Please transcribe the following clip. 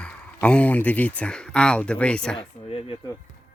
А он, дивіться. Ал, дивися. Класно, я то.